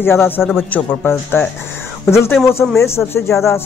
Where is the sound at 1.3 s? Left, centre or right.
Left.